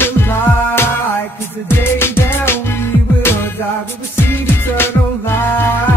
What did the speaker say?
Life, 'cause the day that we will die, we'll receive eternal life.